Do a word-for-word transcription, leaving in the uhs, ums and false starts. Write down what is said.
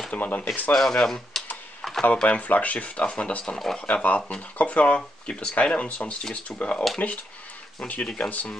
Müsste man dann extra erwerben. Aber beim Flaggschiff darf man das dann auch erwarten. Kopfhörer gibt es keine und sonstiges Zubehör auch nicht. Und hier die ganzen